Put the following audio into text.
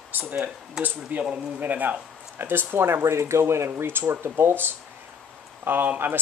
so that this would be able to move in and out. At this point, I'm ready to go in and retorque the bolts. I'm